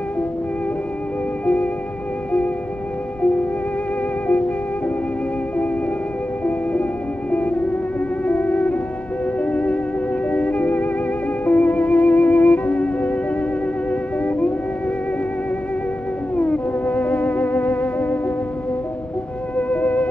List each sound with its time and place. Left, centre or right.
1.4 s music: left
3.2 s music: left
6.4 s music: left
16.3 s theremin: left
19.5 s music: left